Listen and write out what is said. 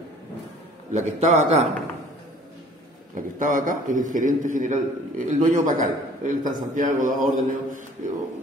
La que estaba acá es el gerente general, el dueño de Pacal. Él está en Santiago, da órdenes.